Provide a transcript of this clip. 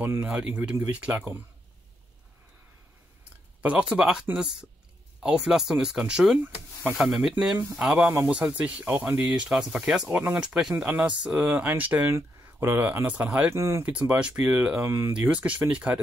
Halt irgendwie mit dem Gewicht klarkommen. Was auch zu beachten ist, Auflastung ist ganz schön, man kann mehr mitnehmen, aber man muss halt sich auch an die Straßenverkehrsordnung entsprechend anders einstellen oder anders dran halten, wie zum Beispiel die Höchstgeschwindigkeit.